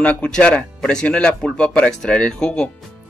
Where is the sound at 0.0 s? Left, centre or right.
Centre.